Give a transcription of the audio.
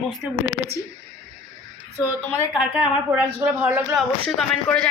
বসতে ভুলে গেছি। সো তোমাদের কার কার আমার প্রোডাক্টসগুলো ভালো লাগলো অবশ্যই কমেন্ট করে।